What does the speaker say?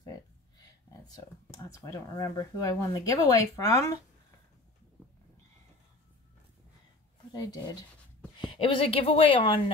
And so that's why I don't remember who I won the giveaway from. But I did. It was a giveaway on